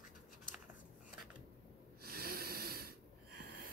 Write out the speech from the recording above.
(no speech)